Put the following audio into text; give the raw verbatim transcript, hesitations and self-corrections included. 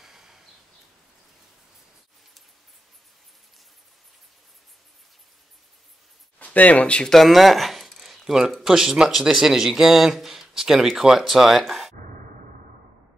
Then once you've done that, you want to push as much of this in as you can. It's going to be quite tight.